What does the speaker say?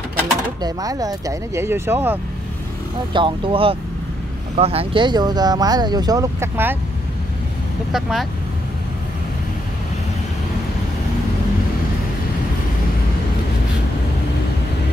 Mình lúc đề máy lên chạy nó dễ vô số hơn, nó tròn tua hơn. Còn hạn chế vô máy vô số lúc cắt máy, lúc tắt máy.